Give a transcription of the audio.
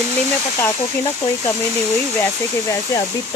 दिल्ली में पटाखों की ना कोई कमी नहीं हुई, वैसे के वैसे अभी।